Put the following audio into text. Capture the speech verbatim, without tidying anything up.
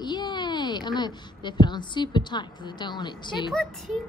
Yay! Oh no, they put it on super tight because they don't want it to. They put two.